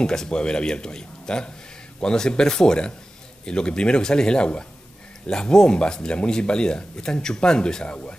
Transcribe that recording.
Nunca se puede haber abierto ahí, ¿tá? Cuando se perfora, lo que primero que sale es el agua. Las bombas de la municipalidad están chupando esa agua.